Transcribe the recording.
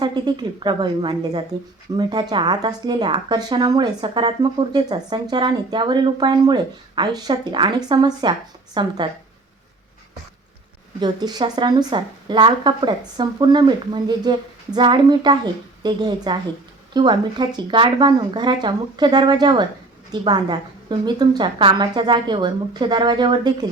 देखील प्रभावी मानले जाते. मिठाच्या आत असलेल्या आकर्षणामुळे सकारात्मक ऊर्जेचा संचार आणि त्यावरील उपायांमुळे आयुष्यातील अनेक समस्या संपतात. ज्योतिषशास्त्रानुसार लाल कपड्यात संपूर्ण मीठ म्हणजे जे जाड मीठ आहे ते घ्यायचं आहे किंवा मिठाची गाठ बांधून घराच्या मुख्य दरवाजावर ती बांधा. तुम्ही तुमच्या कामाच्या जागेवर मुख्य दरवाजावर देखील.